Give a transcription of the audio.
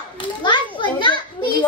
Last but not least.